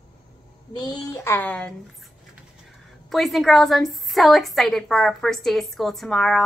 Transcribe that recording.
The end. Boys and girls, I'm so excited for our first day of school tomorrow.